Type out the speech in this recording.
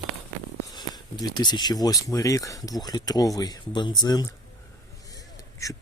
2008 рік, 2-літровий бензин.